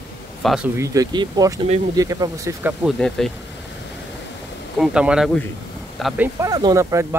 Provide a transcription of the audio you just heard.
Faço o vídeo aqui e posto no mesmo dia, que é pra você ficar por dentro aí. Como tá Maragogi. Tá bem paradona a praia de